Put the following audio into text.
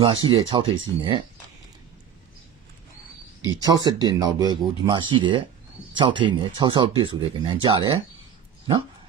မှာရှိတဲ့6ထိပ်စီနဲ့ဒီ61နောက်တွဲကိုဒီမှာရှိတဲ့6ထိပ်နဲ့661ဆိုတဲ့ဂဏန်းကျတယ်နော်။